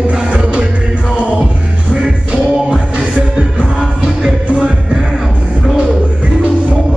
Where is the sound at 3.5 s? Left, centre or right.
Centre.